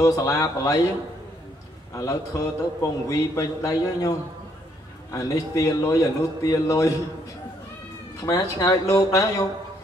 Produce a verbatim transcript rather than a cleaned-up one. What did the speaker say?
សាលាបល័យឥឡូវធ្វើទៅពងវីពេញដីហើយញោមអានេះទាលុយអានោះទាលុយអាត្មាឆ្ងើចលោកដែរញោម។